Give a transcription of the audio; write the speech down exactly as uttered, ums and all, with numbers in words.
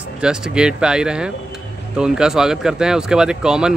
Just get पे आ ही रहे हैं, तो उनका स्वागत करते हैं। उसके बाद एक कॉमन।